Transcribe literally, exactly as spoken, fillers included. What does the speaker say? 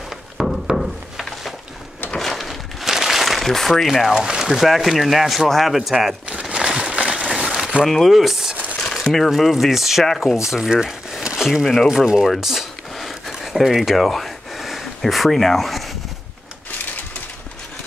You're free now. You're back in your natural habitat. Run loose. Let me remove these shackles of your human overlords. There you go. You're free now.